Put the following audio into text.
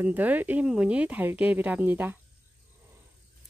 분들 흰무늬 달개비랍니다.